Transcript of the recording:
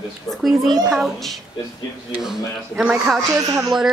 Squeezy pouch. And my couches have literally